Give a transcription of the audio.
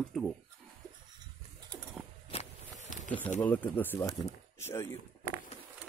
Comfortable. Just have a look at this if I can show you.